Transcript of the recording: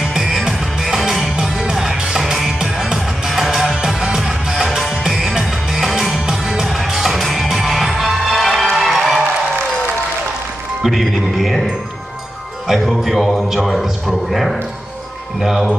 Good evening again. I hope you all enjoyed this program. Now